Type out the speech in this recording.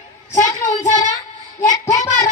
सक्नुहुन्छ र एक थोपा।